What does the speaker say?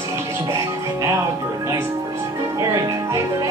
Get your bag. All right, now you're a nice person. Very nice.